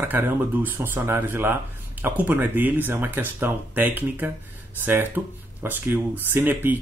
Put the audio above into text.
Pra caramba dos funcionários de lá. A culpa não é deles, é uma questão técnica, certo? Eu acho que o Sinepe,